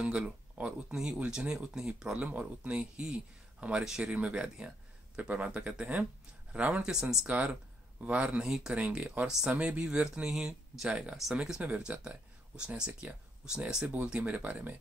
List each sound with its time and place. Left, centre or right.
0.0 s speech: centre
2.1 s speech: right
6.8 s speech: centre
7.2 s speech: right
8.5 s speech: centre
8.8 s speech: right
11.9 s speech: right
12.5 s speech: centre